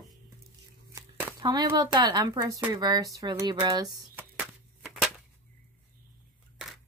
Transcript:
Tell me about that Empress reverse for Libras.